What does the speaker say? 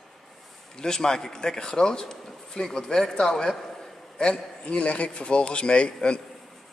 Die lus maak ik lekker groot, dat ik flink wat werktouw heb. En hier leg ik vervolgens mee een